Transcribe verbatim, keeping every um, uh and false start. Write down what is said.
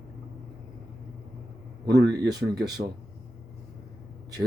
오늘 예수님께서